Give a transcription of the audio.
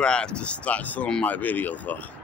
I have to start some of my videos off.